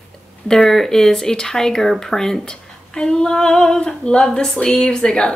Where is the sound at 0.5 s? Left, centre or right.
Centre.